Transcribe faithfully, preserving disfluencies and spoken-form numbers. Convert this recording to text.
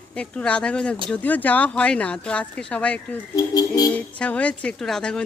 একটু রাধা গোবিন্দ, যদিও যাওয়া হয় না, তো আজকে সবাই একটু ইচ্ছা হয়েছে একটু রাধা গোবিন্দ।